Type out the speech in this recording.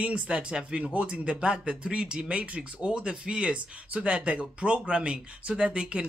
Things that have been holding them back, the 3D matrix, all the fears, so that the programming, so that they can.